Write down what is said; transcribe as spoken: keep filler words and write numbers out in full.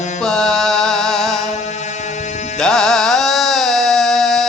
प द.